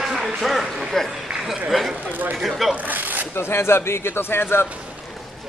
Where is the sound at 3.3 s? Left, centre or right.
Left.